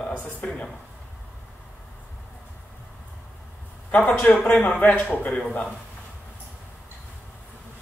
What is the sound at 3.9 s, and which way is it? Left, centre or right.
Speech, left.